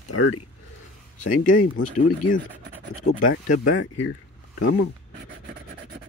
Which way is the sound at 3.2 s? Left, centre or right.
Left.